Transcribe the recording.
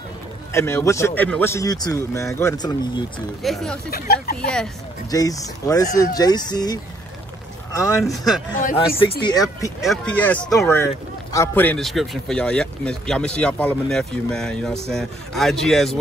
Hey man, what's your YouTube, man? Go ahead and tell them your YouTube. JC on 60 FPS. What is it? JC on 60 FPS. Don't worry, I'll put it in the description for y'all. Yeah, y'all make sure y'all follow my nephew, man. You know what I'm saying? IG as well.